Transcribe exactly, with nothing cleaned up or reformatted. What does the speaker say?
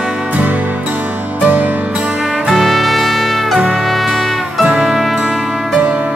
(no speech)